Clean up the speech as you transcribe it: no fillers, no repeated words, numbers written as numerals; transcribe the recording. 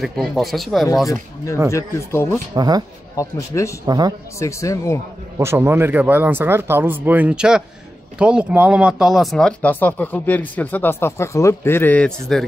Керек болуп калсачы, баягы лазым. 0709 65 80 10. Ошол номерге байлансаңар, тарбуз боюнча толук маалыматты аласыңар. Доставка кылып бергиси келсе, доставка кылып берет сиздерге.